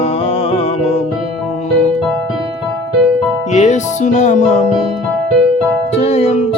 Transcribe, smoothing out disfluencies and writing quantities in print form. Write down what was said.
నామము, యేసునామము జయం.